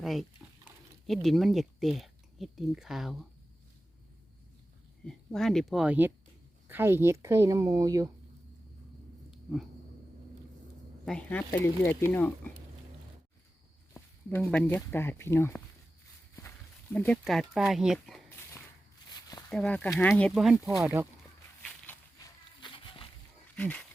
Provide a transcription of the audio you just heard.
ไป เห็ดดินมันอยากแตก เห็ดดินขาว ว่าได้พ้อเห็ดไข่เห็ดเคยนำหมู่อยู่ ไปหาไปเรื่อยๆ พี่น้อง เบิ่งบรรยากาศพี่น้อง บรรยากาศป่าเห็ด แต่ว่าก็หาเห็ดบ่ทันพ้อดอก